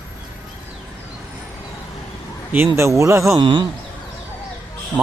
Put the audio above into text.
இந்த உலகம்.